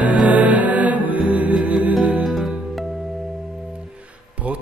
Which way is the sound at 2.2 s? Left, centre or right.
Centre.